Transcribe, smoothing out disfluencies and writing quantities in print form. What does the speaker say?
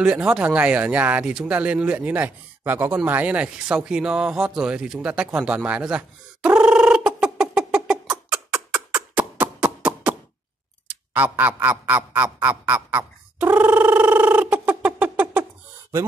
Luyện hót hàng ngày ở nhà thì chúng ta lên luyện như này và có con mái như này, sau khi nó hót rồi thì chúng ta tách hoàn toàn mái nó ra. Ọc ọc ọc ọc ọc ọc ọc ọc. Với.